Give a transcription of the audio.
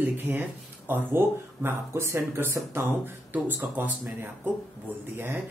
लिखे हैं और वो मैं आपको सेंड कर सकता हूं, तो उसका कॉस्ट मैंने आपको बोल दिया है।